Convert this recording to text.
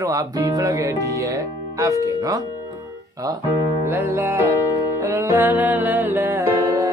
တော့ B flat က D ရဲ့ F ကနော်။ဟာလာလာလာလာလာလာ။